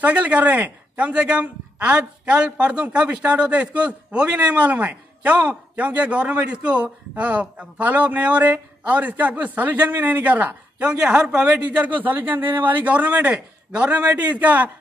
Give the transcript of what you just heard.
Struggle कर रहे हैं। कम से कम आज कल परसों कब स्टार्ट होते हैं स्कूल वो भी नहीं मालूम है। क्यों? क्योंकि गवर्नमेंट इसको फॉलो अप नहीं हो रहे और इसका कुछ सोल्यूशन भी नहीं कर रहा, क्योंकि हर प्राइवेट टीचर को सोल्यूशन देने वाली गवर्नमेंट है। गवर्नमेंट ही इसका।